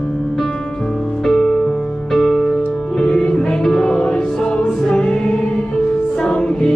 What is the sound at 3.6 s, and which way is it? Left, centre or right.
Music, centre.